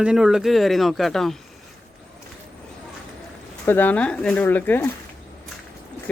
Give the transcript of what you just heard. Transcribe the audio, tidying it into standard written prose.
ഇതിന്റെ ഉള്ളിലേക്ക് കയറി നോക്കാം കേട്ടോ. അപ്പോൾ ഇതാണ് ഇതിന്റെ ഉള്ളിലേക്ക്.